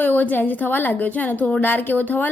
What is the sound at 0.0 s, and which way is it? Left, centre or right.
A woman's voice, left.